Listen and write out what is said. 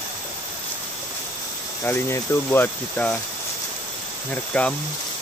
Kalinya itu buat kita ngerekam.